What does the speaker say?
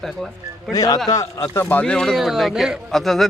टाकला. पण नाही, आता माझं एवढंच म्हणणं आहे की आता जर.